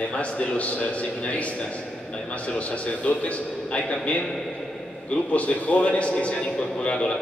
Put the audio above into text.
Además de los seminaristas, además de los sacerdotes, hay también grupos de jóvenes que se han incorporado a la